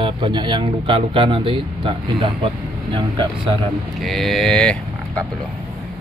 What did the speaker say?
Banyak yang luka-luka, nanti tak pindah pot yang agak besaran. Oke, mantap loh.